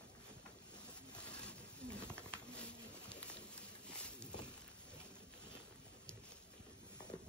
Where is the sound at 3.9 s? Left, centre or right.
Centre.